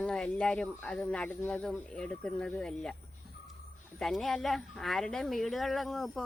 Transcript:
എല്ലാവരും അത് നടുന്നതും എടുക്കുന്നതും എല്ലാം. തന്നെയല്ല, ആരുടെയും വീടുകളിലങ്ങും ഇപ്പോൾ.